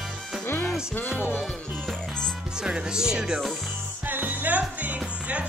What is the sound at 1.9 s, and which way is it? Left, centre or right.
Music, centre.